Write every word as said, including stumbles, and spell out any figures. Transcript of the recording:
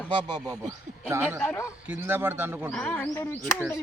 బాబా బాబా, చాలా కింద పడితే అనుకుంటారు. అందరు రుచి ఉండదు.